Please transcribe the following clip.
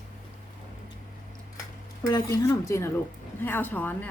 เวลากินขนมจีนอะลูก ให้เอาช้อนเนี่ย